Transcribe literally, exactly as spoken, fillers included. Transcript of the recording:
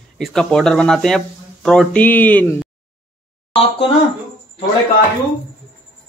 इसका पाउडर बनाते हैं प्रोटीन। आपको ना थोड़े काजू।